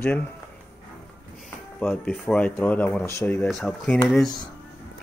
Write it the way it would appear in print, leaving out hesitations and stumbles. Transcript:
But before I throw it, I want to show you guys how clean it is.